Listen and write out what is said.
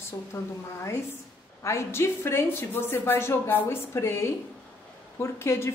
Soltando mais. Aí de frente você vai jogar o spray, porque de